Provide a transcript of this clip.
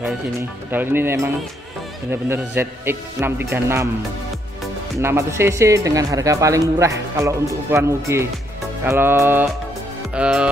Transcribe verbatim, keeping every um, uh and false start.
Kayak gini. Padahal ini memang benar-benar Z X enam tiga enam enam ratus cc dengan harga paling murah kalau untuk ukuran moge. Kalau eh,